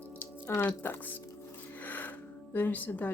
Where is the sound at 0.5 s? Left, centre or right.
Left.